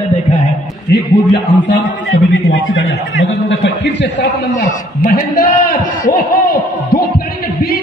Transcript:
देखा है। एक गोल या अंतर कभी भी को वापसी दाड़िया, मगर नोडे फिर से 7 नंबर महेंद्र, ओहो दो खिलाड़ी के बीच।